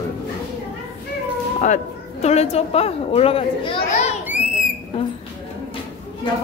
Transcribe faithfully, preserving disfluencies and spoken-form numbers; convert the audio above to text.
아, 돌려줘, 오빠. 올라가지. 어.